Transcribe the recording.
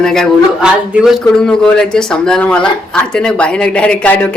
काय बोलू, आज दिवस कडून उगवलाय ते समजायला मला. अचानक बाईनं डायरेक्ट काय डोक्यात.